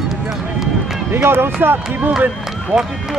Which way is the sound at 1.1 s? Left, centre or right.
Right.